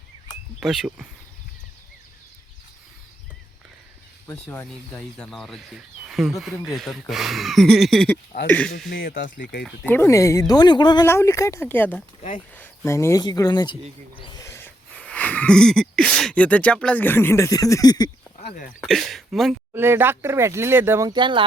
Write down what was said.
पशु. पशु आणि गाई जनावरांचे कृत्रिम रेतन करून घ्यायचे. अजून नाही येत असली काही तर ते. कुठून आहे ही? दोन्ही कुठून लावली काय टाकी आता? काय? नाही नाही, एक इकडूनच आहे. हे तर चपलाच घेऊन हिंडत आहेत. मग डॉक्टर भेटलेले आहेत, मग त्यांना.